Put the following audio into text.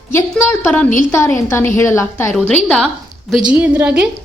ಯತ್ನಾಳ್ ಪರ ನಿಲ್ತಾರೆ ಅಂತಾನೆ ಹೇಳಲಾಗ್ತಾ ಇರೋದ್ರಿಂದ ವಿಜಯೇಂದ್ರಗೆ.